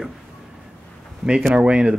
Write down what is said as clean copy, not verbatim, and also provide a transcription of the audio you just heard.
Making our way into the